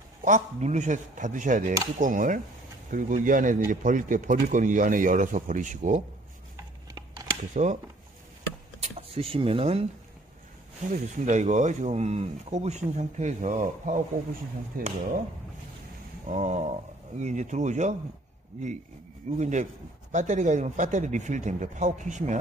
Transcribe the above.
꽉 누르셔서 닫으셔야 돼요, 뚜껑을. 그리고 이 안에 이제 버릴 때 버릴 거는 이 안에 열어서 버리시고, 그래서 쓰시면은 상당히 좋습니다. 이거 지금 꼽으신 상태에서, 파워 꼽으신 상태에서 이게 이제 들어오죠. 여기 이제 배터리가 있으면 배터리 리필 됩니다. 파워 키시면.